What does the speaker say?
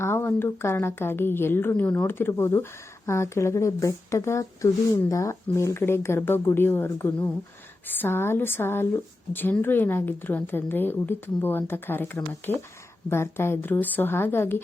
ಆ ಒಂದು ಕಾರಣಕ್ಕಾಗಿ ಎಲ್ಲರೂ ನೀವು ನೋಡ್ತಿರ್ಬೋದು, ಕೆಳಗಡೆ ಬೆಟ್ಟದ ತುದಿಯಿಂದ ಮೇಲ್ಗಡೆ ಗರ್ಭಗುಡಿಯವರೆಗೂ ಸಾಲು ಸಾಲು ಜನರು ಏನಾಗಿದ್ರು ಅಂತಂದರೆ ಉಡಿ ತುಂಬುವಂಥ ಕಾರ್ಯಕ್ರಮಕ್ಕೆ ಬರ್ತಾಯಿದ್ರು. ಸೊ ಹಾಗಾಗಿ.